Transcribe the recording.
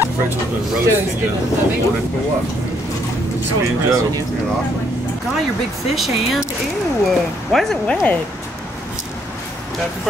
Rachel's been roasting you all morning. For what? Just being Joe. God, your big fish hand. Ew. Why is it wet? Happy